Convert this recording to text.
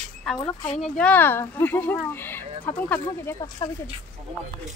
Ang ulo phainai do. Satung khatung khe de, khabai khe de.